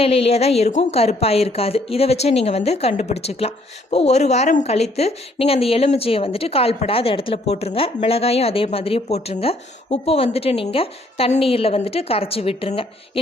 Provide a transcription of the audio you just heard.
நிலையிலே தான் இருக்கும், கருப்பாக இருக்காது. இதை வச்சு நீங்கள் வந்து கண்டுபிடிச்சிக்கலாம். இப்போ ஒரு வாரம் கழித்து நீங்கள் அந்த எலுமிச்சையை வந்துட்டு கால்படாத இடத்துல போட்டுருங்க. மிளகாயும் அதே மாதிரியே போட்டுருங்க. உப்பை வந்துட்டு நீங்கள் தண்ணீரில் வந்துட்டு கரைச்சி விட்டுருங்க.